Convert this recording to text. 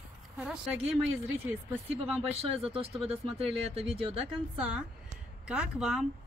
Хорошо. Дорогие мои зрители, спасибо вам большое за то, что вы досмотрели это видео до конца. Как вам?